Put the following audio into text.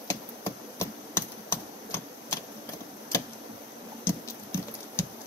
(no speech)